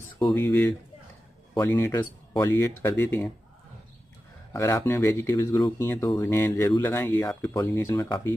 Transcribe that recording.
को भी वे pollinators pollinate कर देते हैं। अगर आपने वेजिटेबल्स ग्रो की हैं तो इन्हें ज़रूर लगाएं, ये आपके पॉलिनेशन में काफ़ी।